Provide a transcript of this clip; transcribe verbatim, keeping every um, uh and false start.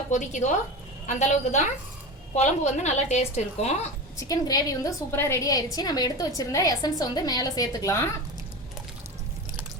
கொதிக்குதோ அந்த அளவுக்கு தான் குழம்பு வந்து நல்லா டேஸ்ட் இருக்கும். சிக்கன் கிரேவி வந்து சூப்பராக ரெடி ஆயிருச்சு. நம்ம எடுத்து வச்சிருந்த எசன்ஸை வந்து மேலே சேர்த்துக்கலாம்.